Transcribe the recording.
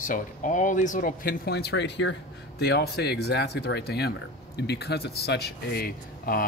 So all these little pinpoints right here, they all say exactly the right diameter. And because it's such a